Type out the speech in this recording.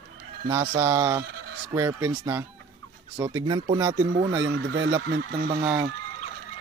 Nasa square pens na. So tignan po natin muna yung development ng mga